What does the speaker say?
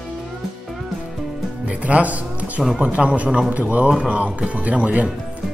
Detrás solo encontramos un amortiguador, aunque funciona muy bien.